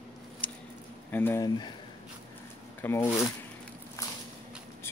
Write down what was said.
And then come over.